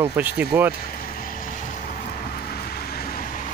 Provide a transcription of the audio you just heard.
Почти год.